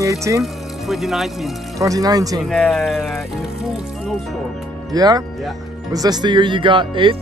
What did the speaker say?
18? 2019. 2019. In a full snowstorm. Yeah? Yeah. Was this the year you got 8th?